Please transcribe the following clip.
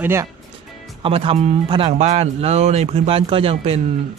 ไอเนี่ย เอามาทำผนังบ้านแล้วในพื้นบ้านก็ยังเป็น